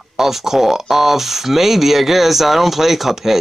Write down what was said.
Of course, of maybe, I guess I don't play Cuphead.